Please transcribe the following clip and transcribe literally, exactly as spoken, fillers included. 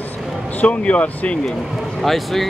Song you are singing? I sing.